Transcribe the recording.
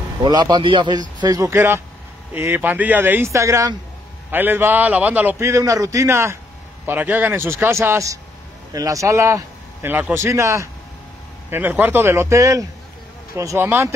Hola, pandilla facebookera y pandilla de Instagram. Ahí les va, la banda lo pide, una rutina para que hagan en sus casas, en la sala, en la cocina, en el cuarto del hotel, con su amante.